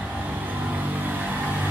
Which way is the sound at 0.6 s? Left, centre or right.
Right.